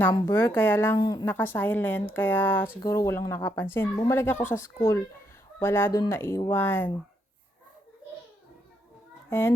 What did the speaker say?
Number, kaya lang naka-silent, kaya siguro walang nakapansin. Bumalik ako sa school, wala doon naiwan. And